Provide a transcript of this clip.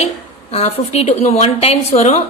52 இன்னும் 1 டைம்ஸ் வரும்.